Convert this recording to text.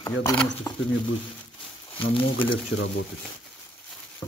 Я думаю, что теперь мне будет намного легче работать.